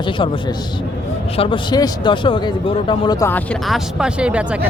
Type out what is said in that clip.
সর্বশেষ সর্বশেষ দর্শক, এই গরুটা মূলত 80-র আশপাশেই বেচা কেনা।